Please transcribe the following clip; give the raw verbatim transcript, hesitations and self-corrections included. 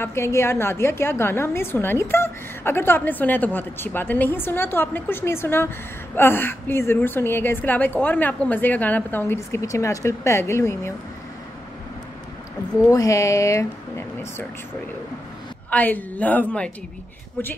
आप कहेंगे, यार नादिया, क्या गाना हमने सुना नहीं था? अगर तो आपने सुना है तो बहुत अच्छी बात है, नहीं सुना तो आपने कुछ नहीं सुना। प्लीज़ ज़रूर सुनिएगा। इसके अलावा एक और मैं आपको मज़े का गाना बताऊंगी जिसके पीछे मैं आजकल पागल हुई हुई हूँ, वो है, let me search for you। I love my T V। मुझे।